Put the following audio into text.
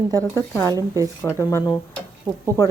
తర్వాత తాలింపు వేసుకోవటం. మనం ఉప్పు కూడా.